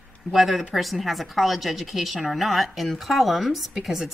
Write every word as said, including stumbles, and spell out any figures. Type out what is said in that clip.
whether the person has a college education or not in columns because it's